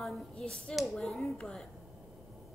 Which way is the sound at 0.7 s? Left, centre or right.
Centre.